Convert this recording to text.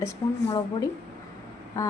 Spoon മുളക് പൊടി.